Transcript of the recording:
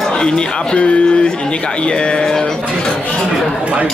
Ini AB, ini KIL.